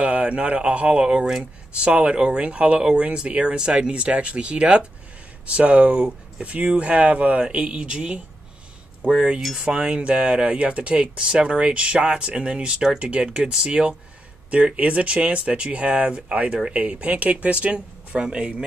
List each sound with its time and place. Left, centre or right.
0.0 s a sound: right
0.6 s speech: right
9.4 s speech: centre
9.7 s speech: right